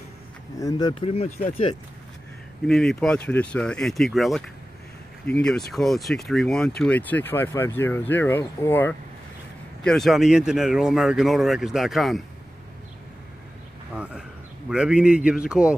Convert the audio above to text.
And pretty much that's it. If you need any parts for this antique relic, you can give us a call at 631-286-5500 or get us on the internet at allamericanautowreckers.com. Whatever you need, give us a call.